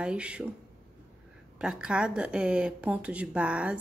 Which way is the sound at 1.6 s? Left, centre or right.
Centre.